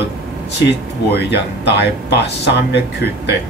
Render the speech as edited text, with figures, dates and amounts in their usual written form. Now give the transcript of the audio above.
撤回人大831決定。